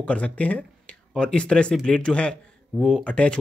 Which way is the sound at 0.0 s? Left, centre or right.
Left.